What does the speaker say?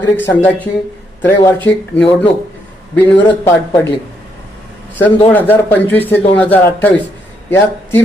नागरिक संघाची त्रैवार्षिक निवडणूक बिनविरोध पार पडली. सन 2025 ते 2028 या 3.